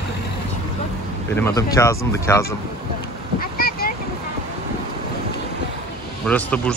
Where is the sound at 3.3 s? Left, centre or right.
Left.